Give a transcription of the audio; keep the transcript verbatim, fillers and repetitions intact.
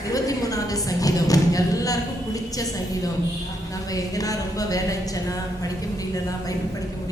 இருபத்தி மூணாவது சங்கீதம் எல்லாருக்கும் பிடிச்ச சங்கீதம். நம்ம எங்கன்னா ரொம்ப வேலை இருந்துச்சுன்னா, படிக்க முடியலன்னா, பைபிள் படிக்க.